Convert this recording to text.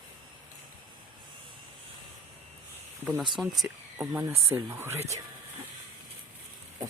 Бо на сонці у мене сильно горить.